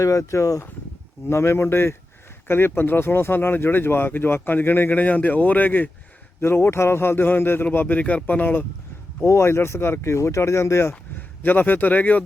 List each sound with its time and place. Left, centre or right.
0.0 s speech: left
6.4 s speech: left
9.2 s speech: left
11.4 s speech: left